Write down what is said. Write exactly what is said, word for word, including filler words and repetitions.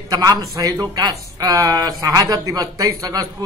तमाम शहीदों का शहादत दिवस तेईस अगस्त को।